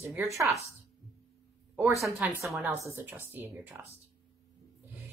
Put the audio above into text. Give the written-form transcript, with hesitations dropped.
Of your trust. Or sometimes someone else is a trustee of your trust.